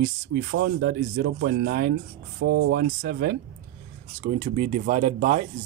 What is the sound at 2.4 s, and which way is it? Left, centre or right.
Speech, right.